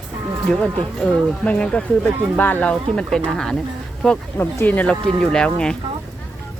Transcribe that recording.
เดี๋ยวก่อนสิเออ ไม่งั้นก็ซื้อไปกินบ้านเราที่มันเป็นอาหารเนี่ย พวกขนมจีนเนี่ยเรากินอยู่แล้วไง